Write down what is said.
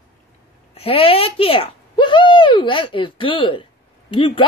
Heck yeah. Woohoo! That is good. You got.